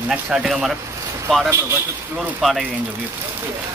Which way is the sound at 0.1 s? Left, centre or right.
Centre.